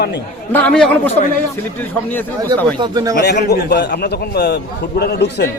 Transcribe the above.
না, আমি এখন বস্তা পাইনি। স্লিপ সব নিয়েছিল, বস্তা পাইনি। মানে এখন আপনারা যখন ফুড গোডাউনে ঢুকছেন।